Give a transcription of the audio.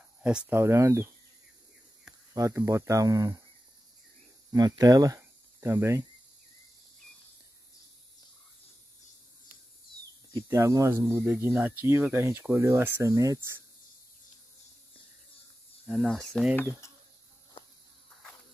Restaurando. Falta botar uma tela também. Aqui tem algumas mudas de nativa que a gente colheu as sementes. Tá nascendo.